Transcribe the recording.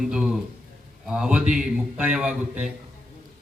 ಒಂದು ಅವಧಿ ಮುಕ್ತಾಯವಾಗುತ್ತೆ.